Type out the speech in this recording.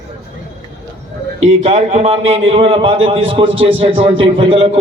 ఈ కార్యక్రమాన్ని నిర్వహణ బాధ్యత తీసుకొని చేసినటువంటి పెద్దలకు.